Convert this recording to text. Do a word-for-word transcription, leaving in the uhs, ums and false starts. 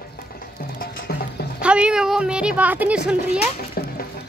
अभी मैं वो मेरी बात नहीं सुन रही है।